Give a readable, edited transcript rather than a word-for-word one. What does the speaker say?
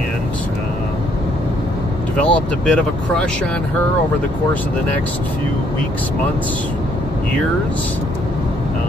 And developed a bit of a crush on her over the course of the next few weeks, months, years.